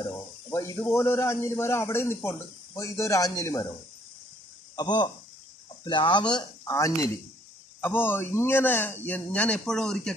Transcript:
മരമാണ്. അപ്പോൾ ഇതുപോലെ ഒരു ആഞ്ഞിലി മരം അവിടെയും നിൽപ്പുണ്ട്. അപ്പോൾ ഇതൊരു ആഞ്ഞിലി മരമാണ്. അപ്പോൾ പ്ലാവ്, ആഞ്ഞിലി. അപ്പോൾ ഇങ്ങനെ ഞാൻ എപ്പോഴും ഒരിക്കൽ.